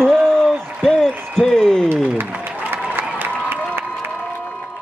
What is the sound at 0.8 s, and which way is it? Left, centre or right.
Applause, centre.